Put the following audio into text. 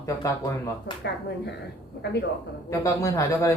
เจ้ากักบ่แม่นบ่ เขากัก 15,000 มันก็มีดอก เจ้ากัก 15,000 เจ้าก็ได้